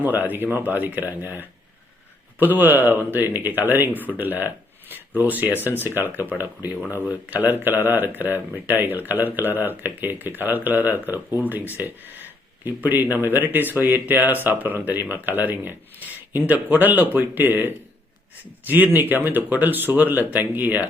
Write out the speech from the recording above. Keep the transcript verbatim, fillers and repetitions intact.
முறை அதிகமாக பாதிக்கிறாங்க. பொதுவாக வந்து இன்றைக்கி கலரிங் ஃபுட்டில் ரோஸ் எசன்ஸு கலக்கப்படக்கூடிய உணவு, கலர் கலராக இருக்கிற மிட்டாய்கள், கலர் கலராக இருக்கிற கேக்கு, கலர் கலராக இருக்கிற கூல்ட்ரிங்க்ஸு, இப்படி நம்ம வெரைட்டிஸ் வெரைட்டியாக சாப்பிட்றோம் தெரியுமா கலரிங்கு. இந்த குடலில் போயிட்டு ஜீர்ணிக்காமல் இந்த குடல் சுவரில் தங்கி.